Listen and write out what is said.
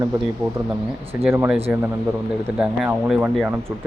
பதிவு போட்டிருந்தோங்க. செஞ்சேரிமலையை சேர்ந்த நண்பர் வந்து எடுத்துட்டாங்க. அவங்களையும் வண்டி அனுப்பிச்சுட்டு.